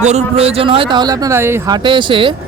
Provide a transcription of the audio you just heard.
গরুর প্রয়োজন হয় তাহলে আপনারা এই হাটে এসে